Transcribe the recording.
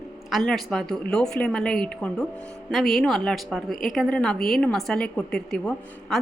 ಅಲ್ಲಾಡಿಸ್ಬಾರ್ದು. Low ಫ್ಲೇಮಲ್ಲೇ ಇಟ್ಕೊಂಡು ನಾವೇನು ಅಲ್ಲಾಡಿಸ್ಬಾರ್ದು. ಏಕೆಂದರೆ ನಾವೇನು ಮಸಾಲೆ ಕೊಟ್ಟಿರ್ತೀವೋ.